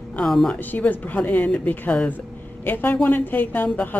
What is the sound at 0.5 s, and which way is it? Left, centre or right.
A woman's voice, left.